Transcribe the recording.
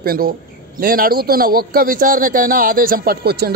నేను అడుగుతున్న ఒక్క విచారణకైనా ఆదేశం పట్టుకొచ్చిండు.